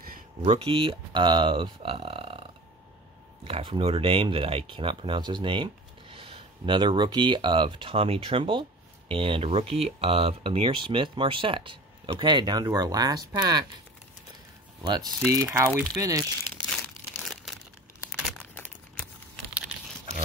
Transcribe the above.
Rookie of guy from Notre Dame that I cannot pronounce his name. Another rookie of Tommy Trimble. And rookie of Ihmir Smith-Marsette. Okay, down to our last pack. Let's see how we finish.